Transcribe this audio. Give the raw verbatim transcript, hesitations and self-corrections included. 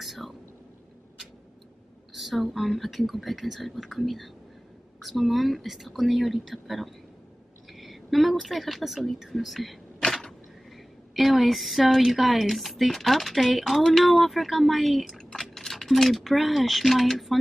So, so um, I can go back inside with Camila. Because my mom está con ella ahorita, pero no me gusta dejarla solita, no sé. Anyways, so you guys, the update. Oh no, I forgot my my brush, my.